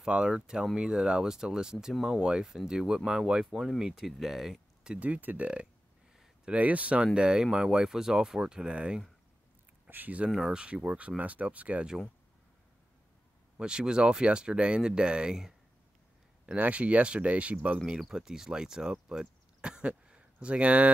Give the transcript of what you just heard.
Father tell me that I was to listen to my wife and do what my wife wanted me to do today. Today is Sunday. My wife was off work today. She's a nurse. She works a messed up schedule. But she was off yesterday and today. And actually yesterday she bugged me to put these lights up, but I was like,